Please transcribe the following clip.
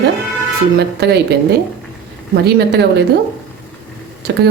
అసలు మెత్తగా అయిపోయింది, మరీ మెత్తగా అవ్వలేదు, చక్కగా.